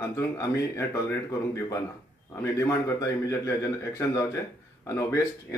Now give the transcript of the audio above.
हातूंत आमी हें टॉलरेट करूंक दिवपा ना. आमी डिमांड करता इमिजिएटली हेजेर एक्शन जावचें आनी वेस्ट.